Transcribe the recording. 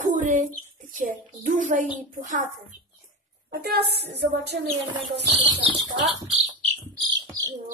Kury takie duże i puchate. A teraz zobaczymy jednego kurczaczka.